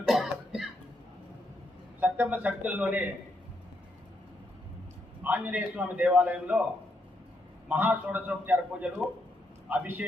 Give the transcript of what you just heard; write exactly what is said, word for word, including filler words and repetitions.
సత్యమ్మ సర్కిల్లోని ఆంజనేయ స్వామి దేవాలయంలో మహా షోడశోపచార పూజలు, అభిషేకం.